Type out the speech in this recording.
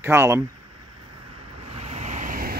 Column.